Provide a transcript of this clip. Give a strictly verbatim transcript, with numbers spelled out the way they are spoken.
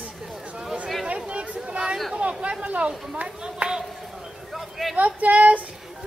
Geeft niks, te klein. Kom op, blijf maar lopen, Mike. Kom op, Tess.